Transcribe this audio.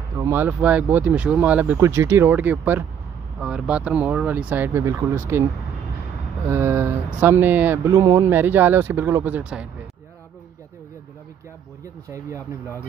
तो माल अफवाह एक बहुत ही मशहूर माल है, बिल्कुल जीटी रोड के ऊपर और बातर मोड़ वाली साइड पे, बिल्कुल उसके सामने blue moon marriage hall है, उसके बिल्कुल अपोजिट साइड पे। यार आप लोग भी कहते होंगे अब्दुल्ला भी क्या बोरियत मचाई हुई है आपने व्लॉग।